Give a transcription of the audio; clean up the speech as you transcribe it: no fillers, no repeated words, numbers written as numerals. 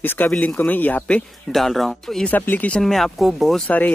इसका भी लिंक मैं यहाँ पे डाल रहा हूँ। तो इस एप्लीकेशन में आपको बहुत सारे